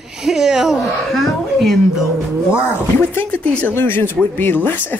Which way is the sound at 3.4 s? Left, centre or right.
Centre.